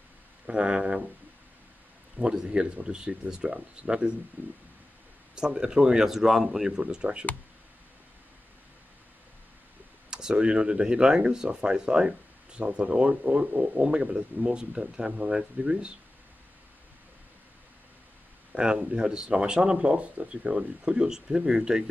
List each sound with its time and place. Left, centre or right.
0.5 s speech: right
2.1 s speech: centre
5.3 s speech: centre
6.9 s speech: right
10.0 s speech: centre
13.8 s speech: centre
18.5 s speech: centre